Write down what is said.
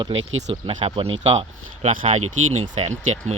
ถเล็กที่สุดนะครับ วันนี้ก็ราคาอยู่ที่ 170,000